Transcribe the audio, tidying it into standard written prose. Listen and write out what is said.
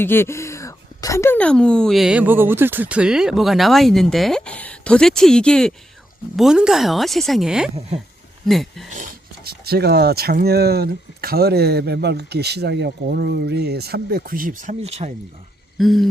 이게 편백나무에 뭐가 우둘툴툴 뭐가 나와 있는데 도대체 이게 뭔가요, 세상에? 네. 제가 작년 가을에 맨발 걷기 시작해갖고 오늘이 393일 차입니다.